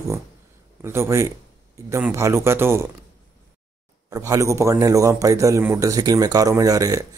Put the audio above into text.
बोले तो भाई एकदम भालू का तो, और भालू को पकड़ने लोग पैदल, मोटरसाइकिल में, कारों में जा रहे हैं।